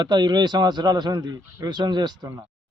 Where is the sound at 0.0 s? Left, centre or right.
Right.